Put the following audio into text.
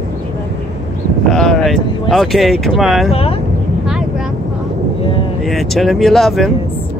We love you. All right. Okay, come on. Hi, Grandpa. Yeah. Yeah, tell him you love him. Yes.